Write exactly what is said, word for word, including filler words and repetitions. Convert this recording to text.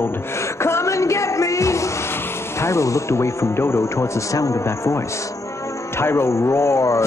Come and get me! Tyro looked away from Dodo towards the sound of that voice. Tyro roared.